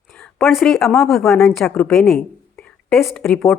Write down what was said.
पण श्री अमा भगवानांच्या कृपेने टेस्ट रिपोर्ट.